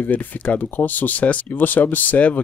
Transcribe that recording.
Verificado com sucesso e você observa.